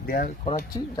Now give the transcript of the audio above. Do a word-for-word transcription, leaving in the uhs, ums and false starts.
দেয়া করাচ্ছি।